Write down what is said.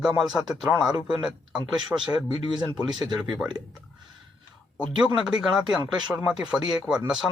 મુદ્દામાલ સાથે ત્રણ આરોપીઓને અંકલેશ્વર શહેર બી ડિવિઝન પોલીસે ઝડપી પાડ્યા હતા. ઉદ્યોગનગરી ગણાતી અંકલેશ્વરમાંથી ફરી એકવાર નશા.